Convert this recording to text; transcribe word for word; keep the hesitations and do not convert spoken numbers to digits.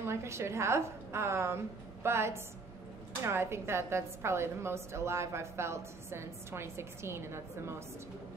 Like I should have. Um, but, you know, I think that that's probably the most alive I've felt since twenty sixteen, and that's the most